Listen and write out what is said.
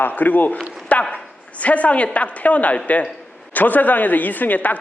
그리고 딱 세상에 딱 태어날 때, 저 세상에서 이승에 딱